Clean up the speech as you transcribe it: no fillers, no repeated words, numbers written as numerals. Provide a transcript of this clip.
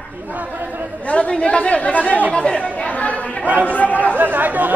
やらずに寝かせる、寝かせる、寝かせる。